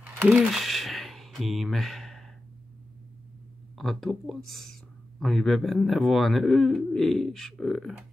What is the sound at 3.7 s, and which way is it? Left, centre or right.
Speech, centre.